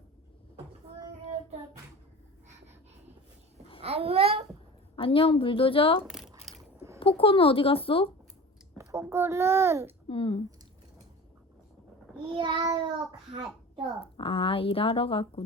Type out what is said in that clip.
안녕. 안녕, 불도저. 포코는 어디 갔어? 포코는 응. 일하러 갔어. 아, 일하러 갔구나.